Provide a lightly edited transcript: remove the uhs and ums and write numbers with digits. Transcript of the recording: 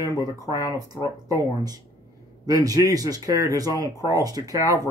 With a crown of thorns. Then Jesus carried his own cross to Calvary.